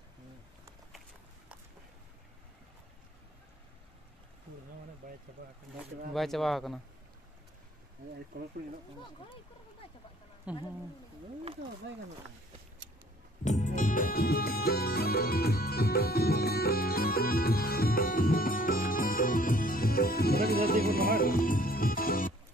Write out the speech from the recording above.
ᱵᱟᱭ ᱪᱟᱵᱟ ᱟᱠᱟᱱᱟ᱾ ᱟᱹᱰᱤ ᱠᱟᱞᱟᱨᱯᱷᱩᱞ ᱧᱮᱞᱚᱜ ᱠᱟᱱᱟ᱾ ᱵᱟᱭ ᱜᱟᱱᱚᱜᱼᱟ᱾